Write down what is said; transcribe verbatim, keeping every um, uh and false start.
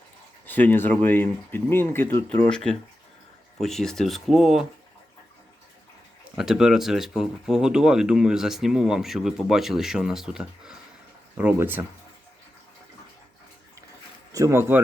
Сьогодні зробив їм підмінки тут трошки, почистив скло. А тепер оце ось погодував і думаю, засніму вам, щоб ви побачили, що у нас тут робиться. В цьому акваріумі.